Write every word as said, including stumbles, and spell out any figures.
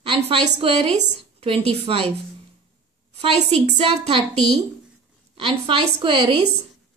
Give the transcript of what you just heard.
and five square is twenty-five. five six are thirty and five square is